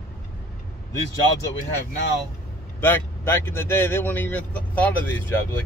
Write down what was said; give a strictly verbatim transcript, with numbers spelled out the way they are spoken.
These jobs that we have now, back back in the day, they weren't even th- thought of these jobs. Like,